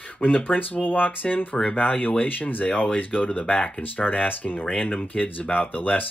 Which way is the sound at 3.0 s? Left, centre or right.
Left.